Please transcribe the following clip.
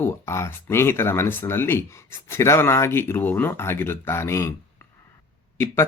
ಆ ಸ್ನೇಹಿತರ ಮನಸ್ಸಿನಲ್ಲಿ ಸ್ಥಿರವನಾಗಿ ಇರುವವನು ಆಗಿರುತ್ತಾನೆ.